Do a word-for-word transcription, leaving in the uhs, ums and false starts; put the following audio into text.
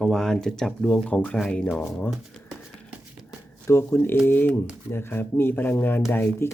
รวาลจะจับดวงของใครหนอ ตัวคุณเองนะครับ มีพลังงานใดที่